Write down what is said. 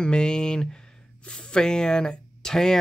Mean, fantastic.